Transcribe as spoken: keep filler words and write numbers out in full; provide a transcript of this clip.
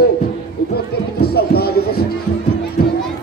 Eu vou ter muita saudade, eu vou sentir.